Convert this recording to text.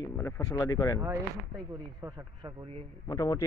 মানে ফসলাদি করেন? হ্যাঁ, এই সপ্তাহে করি, শশা টশা করি। মোটামুটি।